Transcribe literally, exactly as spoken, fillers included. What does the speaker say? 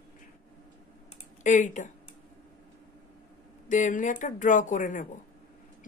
এইটা দিয়ে এমনি একটা ড্র করে নেব।